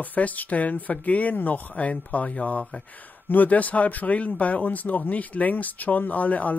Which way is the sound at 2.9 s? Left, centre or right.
Left.